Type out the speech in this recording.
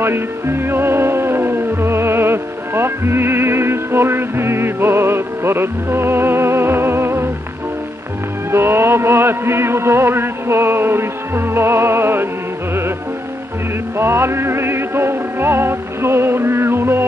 Il fiore a chi sol vive per te, dove più dolce risplende il pallido raggio lunare.